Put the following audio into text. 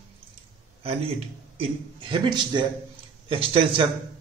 And it inhibits the extensor